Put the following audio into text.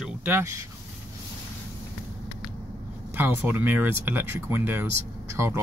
Dash, power folding mirrors, electric windows, child lock.